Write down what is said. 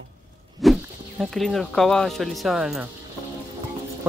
Mirá qué lindo los caballos, Lisana.